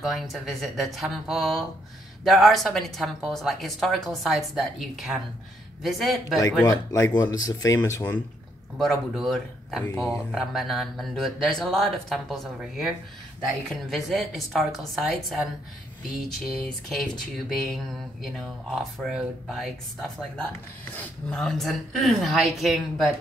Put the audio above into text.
Going to visit the temple. There are so many temples, like historical sites that you can visit. But like what? Like what is the famous one? Borobudur Temple, Prambanan, Mendut. There's a lot of temples over here that you can visit, historical sites and beaches, cave tubing, you know, off-road bikes, stuff like that, mountain hiking. But